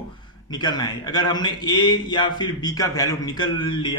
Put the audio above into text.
निकालना है। अगर हमने ए या फिर बी का वैल्यू निकल लिया।